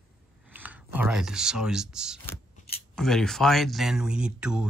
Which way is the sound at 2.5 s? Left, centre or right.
Left.